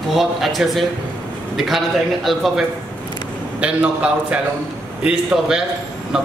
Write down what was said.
बहुत अच्छे से दिखाना चाहेंगे। Alpha web then knockout salon, east और वेस्ट।